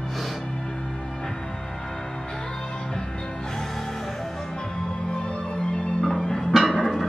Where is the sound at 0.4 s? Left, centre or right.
Centre.